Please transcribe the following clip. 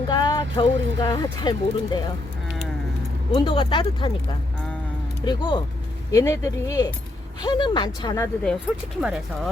겨울인가 잘 모른대요. 온도가 따뜻하니까. 그리고 얘네들이 해는 많지 않아도 돼요. 솔직히 말해서.